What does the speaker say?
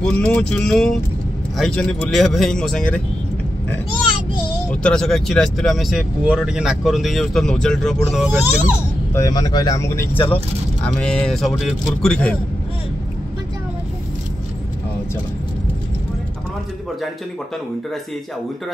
କୁନୁ ଚୁନୁ ଆଇଛନ୍ତି ବୁଲିବା ପାଇଁ ମୋ ସାଙ୍ଗରେ। ଉତ୍ତରା ଛକ ଆକ୍ଚୁଆଲି ଆସିଥିଲୁ ଆମେ, ସେ ପୁଅର ଟିକେ ନାକ ରୁନ୍ଧେଇ ଯାଉଛି ତ ନୋଜାଲ ଡ୍ରପ୍ ଗୋଟେ ନେବାକୁ ଆସିଥିଲୁ। ତ ଏମାନେ କହିଲେ ଆମକୁ ନେଇକି ଚାଲ, ଆମେ ସବୁ ଟିକେ କୁରକୁରି ଖାଇବୁ। ହଉ ଚାଲ। ଆପଣମାନେ ଯେମିତି ଜାଣିଛନ୍ତି, ବର୍ତ୍ତମାନ ୱିଣ୍ଟର ଆସିଯାଇଛି ଆଉ ୱିଣ୍ଟର।